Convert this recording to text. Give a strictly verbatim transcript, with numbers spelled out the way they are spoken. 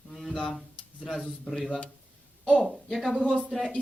Да, зразу збрила. О, яка ви гостра і.